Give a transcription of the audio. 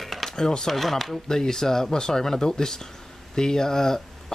I also, when I built these, when I built this, the